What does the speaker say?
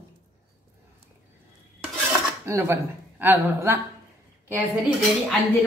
இந்த பாருங்கள், அவ்வளோதான் கேசரி ரெடி. 5.